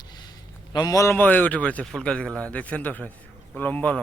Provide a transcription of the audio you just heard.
লম্বা লম্বা হয়ে উঠে পড়েছে ফুল গাছগুলো, দেখছেন তো ফ্রেন্ডস, লম্বা লম্বা।